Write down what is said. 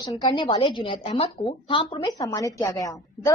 करने वाले जुनैद अहमद को धामपुर में सम्मानित किया गया।